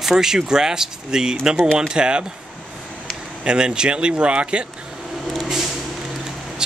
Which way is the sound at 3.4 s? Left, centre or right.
Right.